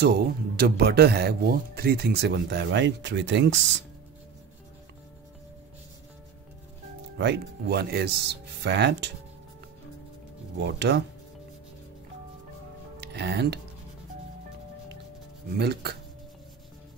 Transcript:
तो जो बटर है वो थ्री थिंग्स से बनता है, right? Three things, right? One is fat, water and milk.